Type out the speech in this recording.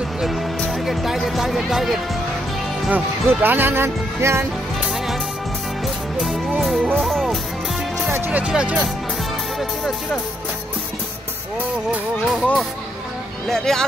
Good, good. Target, target, target, target. Good. हान, हान, हान। यहाँ हान, हान, हान। Good, good. ओ, हो, हो। छिटो, छिटो, छिटो, छिटो। छिटो, छिटो, छिटो। ओ, हो, हो, हो, हो। ले, ले।